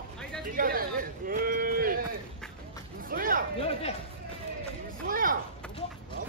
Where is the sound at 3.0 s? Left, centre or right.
Right.